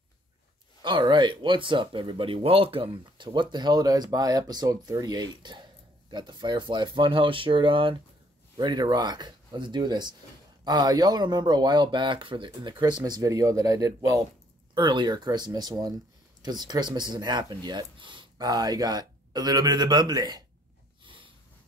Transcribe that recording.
All right, what's up, everybody? Welcome to What the Hell Did I Buy, episode 38. Got the Firefly Funhouse shirt on, ready to rock. Let's do this. Y'all remember a while back in the Christmas video that I did, well, earlier Christmas one, because Christmas hasn't happened yet. I got a little bit of the bubbly.